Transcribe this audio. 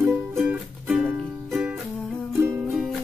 Lagi.